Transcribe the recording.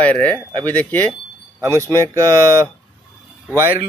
Wire है। अभी देखिए हम इसमें एक वायर।